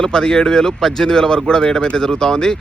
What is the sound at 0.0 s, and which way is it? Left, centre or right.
Speech, centre.